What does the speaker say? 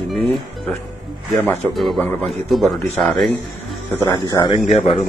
Ini terus dia masuk ke lubang-lubang situ, baru disaring. Setelah disaring dia baru.